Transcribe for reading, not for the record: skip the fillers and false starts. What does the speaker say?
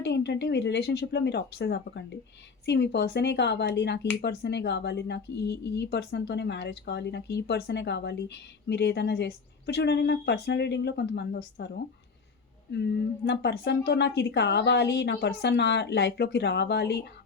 ఏంటంటే మీ రిలేషన్షిప్లో మీరు అబ్సెస్ అవ్వకండి. సీ, మీ పర్సనే కావాలి, నాకు ఈ పర్సనే కావాలి, నాకు ఈ ఈ పర్సన్తోనే మ్యారేజ్ కావాలి, నాకు ఈ పర్సనే కావాలి. మీరు ఏదన్నా ఇప్పుడు చూడండి, నాకు పర్సనల్ రీడింగ్లో కొంతమంది వస్తారు. నా పర్సన్తో నాకు ఇది కావాలి, నా పర్సన్ నా లైఫ్లోకి రావాలి.